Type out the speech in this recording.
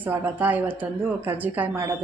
ಸ್ವಾಗತ. ಇವತ್ತೊಂದು ಕರ್ಜಿಕಾಯಿ ಮಾಡೋದು.